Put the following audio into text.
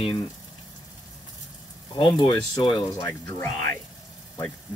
Homeboy's soil is like dry. Like